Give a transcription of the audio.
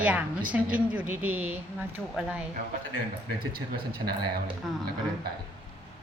อย่างฉันกินอยู่ดีๆ มาจุอะไร แล้วก็จะเดินแบบเดินเชิดๆว่าฉันชนะแล้วอะไรอย่างเงี้ยแล้วก็เดินไป